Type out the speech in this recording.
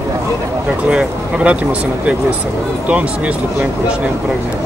Dakle, vratimo se na te glisere. U tom smislu Plenković nije napravio.